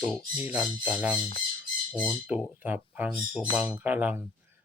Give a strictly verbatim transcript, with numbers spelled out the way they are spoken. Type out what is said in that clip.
ตุนิรันตรัง โหนตุสัพพังสุมังคะลัง